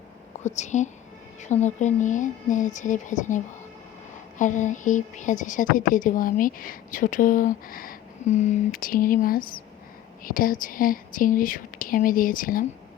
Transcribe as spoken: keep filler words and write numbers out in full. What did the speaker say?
কুচি সুন্দর করে নিয়ে নেড়ে চেড়ে ভেজে নেব। আর এই পেঁয়াজের সাথে দিয়ে দেবো আমি ছোটো চিংড়ি মাছ। এটা হচ্ছে চিংড়ি শুটকি আমি দিয়েছিলাম।